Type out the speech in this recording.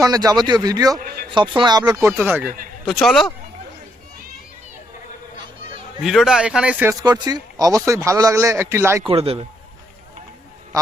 ধরনের যাবতীয় ভিডিও সবসময় আপলোড করতে থাকে। তো চলো, ভিডিওটা এখানেই শেষ করছি। অবশ্যই ভালো লাগলে একটি লাইক করে দেবে।